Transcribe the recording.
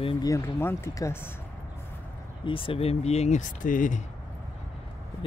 Ven bien románticas y se ven bien.